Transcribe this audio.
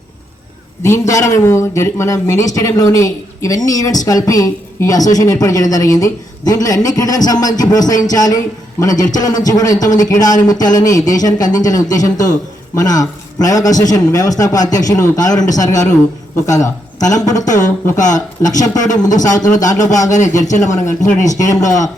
దీని ద్వారా మేము మన మినీ స్టేడియంలోని ఇవన్నీ ఈవెంట్స్ కలిపి ఈ అసోసియేషన్ ఏర్పాటు చేయడం జరిగింది. దీంట్లో అన్ని క్రీడలకు సంబంధించి ప్రోత్సహించాలి, మన జడ్చర్ల నుంచి కూడా ఎంతోమంది క్రీడా ఆణిముత్యాలని దేశానికి అందించాలనే ఉద్దేశంతో మన ప్రైవేట్ అసోసియేషన్ వ్యవస్థాపక అధ్యక్షులు కాలువ సార్ గారు ఒక తలంపులతో, ఒక లక్ష్యంతో ముందుకు సాగుతున్నారు. దాంట్లో భాగంగానే జడ్చర్ల మనం కనిపిస్తున్న ఈ స్టేడియంలో.